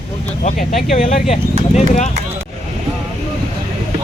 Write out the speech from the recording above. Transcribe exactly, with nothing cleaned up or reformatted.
Okay, thank you ಎಲ್ಲರಿಗೆ ಬಂದಿದ್ದೀರಾ.